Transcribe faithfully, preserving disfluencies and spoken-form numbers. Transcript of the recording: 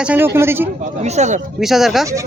काय सांगली हो किंमत याची? वीस हजार. वीस हजार का?